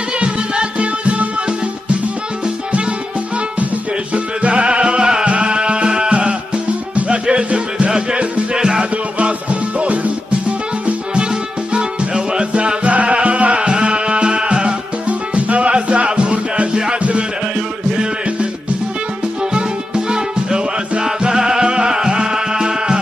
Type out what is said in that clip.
(no speech)